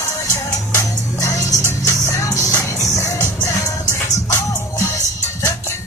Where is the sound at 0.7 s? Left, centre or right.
Left.